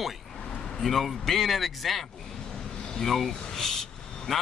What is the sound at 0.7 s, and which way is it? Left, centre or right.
A man's voice, centre.